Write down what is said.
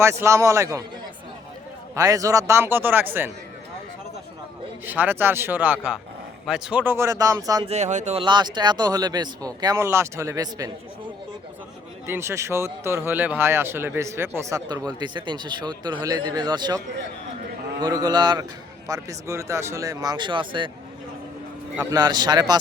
ভাই সালামু আলাইকুম। ভাই জোড়ার দাম কত রাখছেন? 450 রাখা। ভাই ছোট করে দাম চান যে হয়তো লাস্ট এত হলে বেচবো, কেমন লাস্ট হলে বেচবেন? 370 হলে ভাই আসলে বেচবে, 75 বলতেছে, 370 হলে দিবে। দর্শক গরুগুলার পার পিস গরুতে আসলে মাংস আছে আপনার 5.5।